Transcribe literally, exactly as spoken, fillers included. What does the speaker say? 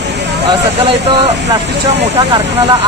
सध्याला इथं प्लास्टिकच्या मोठ्या कारखान्याला.